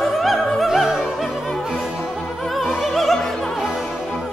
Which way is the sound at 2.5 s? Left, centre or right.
Centre.